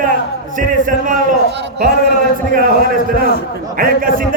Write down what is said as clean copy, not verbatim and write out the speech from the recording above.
సిరి సన్మానంలో పాల్గొనవలసిందిగా ఆహ్వానిస్తున్నాం. ఆ యొక్క సిద్ధ.